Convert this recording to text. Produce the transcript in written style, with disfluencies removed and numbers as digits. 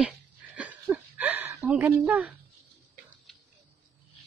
Ang ganda.